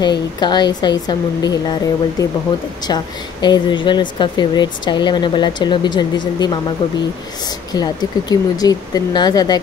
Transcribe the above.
है, का ऐसा ऐसा मुंडी हिला रहे हो, बोलती है बहुत अच्छा, एज यूजुअल उसका फेवरेट स्टाइल है। मैंने बोला चलो अभी जल्दी जल्दी मामा को भी खिलाती हूँ, क्योंकि मुझे इतना ज़्यादा।